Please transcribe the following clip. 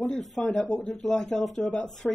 Wanted to find out what it was like after about 3